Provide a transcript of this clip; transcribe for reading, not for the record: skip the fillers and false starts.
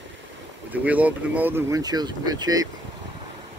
With the wheel open the molding, windshield's in good shape.